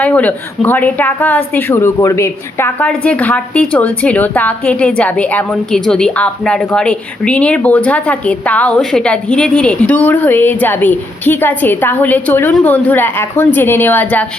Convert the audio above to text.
হলো ঘরে টাকা আসতে শুরু করবে। টাকার যে ঘাটতি চলছিল তা কেটে যাবে। এমনকি যদি আপনার ঘরে ঋণের বোঝা থাকে তাও সেটা ধীরে ধীরে দূর হয়ে যাবে। ঠিক আছে, তাহলে চলুন বন্ধুরা, এখন জেনে নেওয়া যাক।